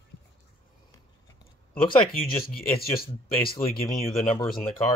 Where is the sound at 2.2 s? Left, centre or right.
Left.